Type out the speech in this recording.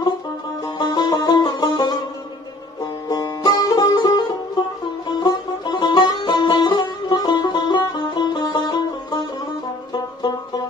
(no speech)